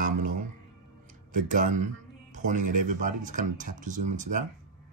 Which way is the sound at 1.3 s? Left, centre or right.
Centre.